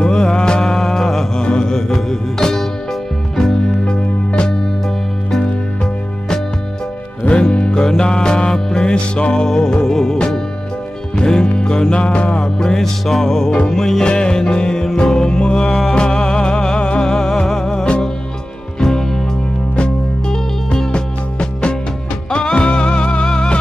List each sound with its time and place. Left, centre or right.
0.1 s music: centre
3.8 s music: left
7.2 s music: left
12.5 s music: centre
20.2 s music: centre